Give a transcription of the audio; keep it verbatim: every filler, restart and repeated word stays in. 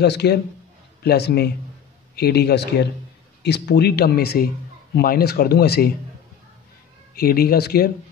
का square plus में A D का स्क्वायर, इस पूरी टर्म में से माइनस कर दूंगा इसे ए डी का स्क्वायर।